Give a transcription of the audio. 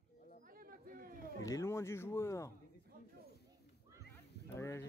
Il est loin du joueur. Allez,